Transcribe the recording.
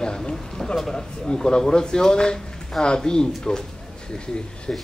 In collaborazione. In collaborazione ha vinto, se si